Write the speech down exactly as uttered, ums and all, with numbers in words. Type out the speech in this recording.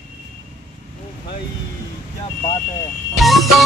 ओ भाई क्या बात है।